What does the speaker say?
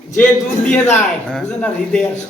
যে দুধ নিয়ে যায় বুঝে না হৃদয়ের।